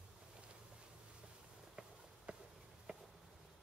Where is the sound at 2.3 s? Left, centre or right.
Right.